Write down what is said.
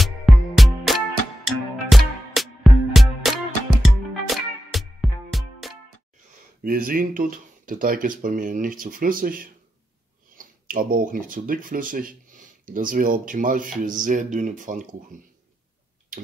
Wie ihr sehen tut, der Teig ist bei mir nicht zu flüssig, aber auch nicht zu dickflüssig. Das wäre optimal für sehr dünne Pfannkuchen.